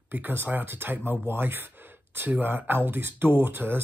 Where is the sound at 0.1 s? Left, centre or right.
Right.